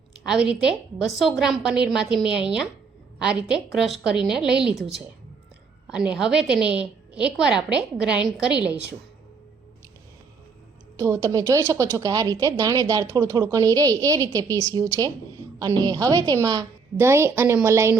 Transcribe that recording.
આવી રીતે 200 ગ્રામ પનીરમાંથી મેં અહીંયા આ રીતે ક્રશ કરીને લઈ લીધું છે અને હવે તેને એકવાર આપણે ગ્રાઇન્ડ કરી લઈશું. તો તમે જોઈ શકો છો કે આ રીતે દાણેદાર થોડું થોડું કણી રહી એ રીતે પીસ્યું છે. અને હવે તેમાં દહીં અને મલાઈનું.